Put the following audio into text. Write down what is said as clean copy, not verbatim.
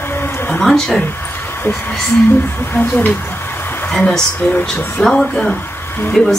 A Manjari. Es Manjarita. And a spiritual flower girl. He was